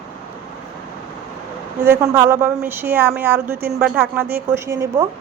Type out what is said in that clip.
দেখুন, ভালোভাবে মিশিয়ে আমি আরও 2-3 বার ঢাকনা দিয়ে কষিয়ে নিব।